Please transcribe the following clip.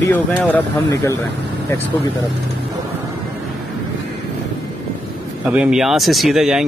हो गए और अब हम निकल रहे हैं एक्सपो की तरफ। अभी हम यहाँ से सीधे जाएंगे।